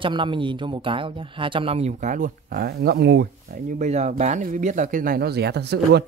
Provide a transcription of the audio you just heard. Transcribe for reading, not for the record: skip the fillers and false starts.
250.000 cho một cái nhá, 250.000 một cái luôn. Đấy, ngậm ngùi. Đấy, như bây giờ bán thì mới biết là cái này nó rẻ thật sự luôn.